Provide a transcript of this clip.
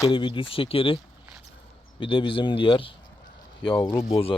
Bir düz çekeri, bir de bizim diğer yavru boza.